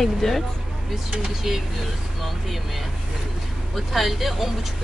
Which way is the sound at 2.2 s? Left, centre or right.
Centre.